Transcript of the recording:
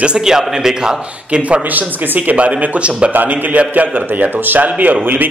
जैसे कि आपने देखा कि इंफॉर्मेशन किसी के बारे में कुछ बताने के लिए आप क्या करते हैं, या तो शैल बी और will be.